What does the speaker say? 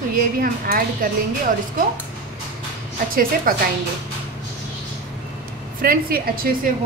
तो ये भी हम ऐड कर लेंगे और इसको अच्छे से पकाएंगे। फ्रेंड्स, ये अच्छे से हो।